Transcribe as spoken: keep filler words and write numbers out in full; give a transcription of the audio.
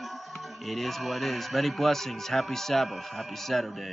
It is what it is. Many blessings. Happy Sabbath. Happy Saturday.